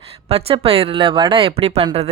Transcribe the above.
பச்சை பயிரில் வடை எப்படி பண்ணுறது.